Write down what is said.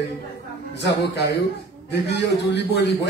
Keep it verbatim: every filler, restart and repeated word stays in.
Zaboka yo, depi yo di li bon, li bon.